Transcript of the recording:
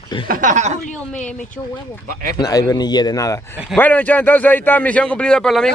Julio me echó huevo. No, ahí ni de nada. Bueno, muchachos, entonces ahí está, misión cumplida para el amigo.